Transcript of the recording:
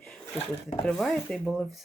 Тут от відкриваєте, і було.